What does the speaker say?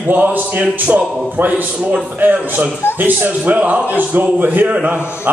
Was in trouble. Praise the Lord forever. So he says, well, I'll just go over here and